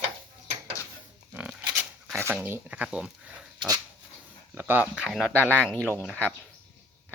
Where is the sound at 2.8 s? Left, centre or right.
Centre.